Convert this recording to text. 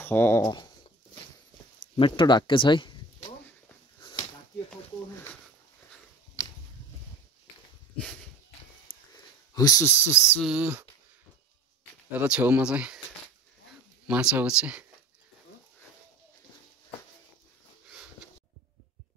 मिठो ढाक्के छ है। हुसुसुसु। यता छेउमा चाहिँ माछा चाहिँ।